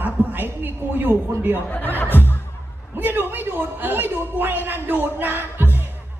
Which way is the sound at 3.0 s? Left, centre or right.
Right.